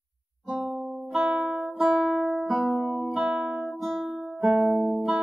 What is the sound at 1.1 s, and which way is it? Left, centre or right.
Music, centre.